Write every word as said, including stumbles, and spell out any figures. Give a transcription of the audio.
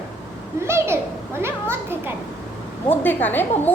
Middle মানে মধ্যেখানে। মধ্যেখানে বা।